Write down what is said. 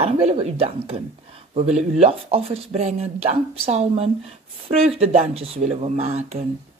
Daarom willen we u danken. We willen u lofoffers brengen, dankpsalmen, vreugdedansjes willen we maken.